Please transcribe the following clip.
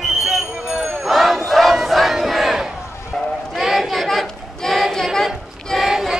जय जगत, जय जगत, जय।